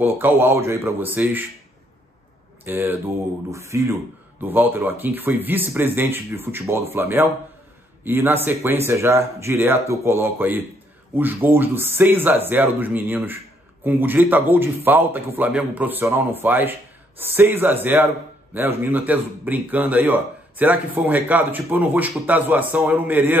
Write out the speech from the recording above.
Colocar o áudio aí para vocês do filho do Walter Joaquim, que foi vice-presidente de futebol do Flamengo. E na sequência já direto eu coloco aí os gols do 6-0 dos meninos, com o direito a gol de falta que o Flamengo profissional não faz. 6-0, né? Os meninos até brincando aí, ó. Será que foi um recado? Tipo, eu não vou escutar a zoação, eu não mereço.